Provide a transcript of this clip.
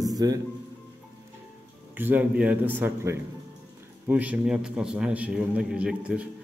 Güzel bir yerde saklayın. Bu işlemi yaptıktan sonra her şey yoluna girecektir.